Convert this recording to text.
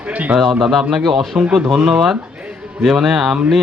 দাদা আপনাকে অসংখ্য ধন্যবাদ যে মানে আপনি।